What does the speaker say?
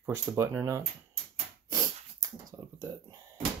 Push the button or not. So I'll put that.